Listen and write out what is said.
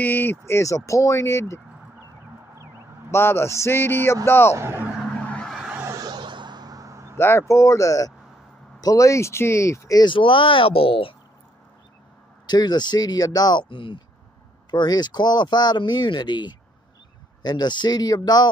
Chief is appointed by the city of Dalton. Therefore, the police chief is liable to the city of Dalton for his qualified immunity. And the city of Dalton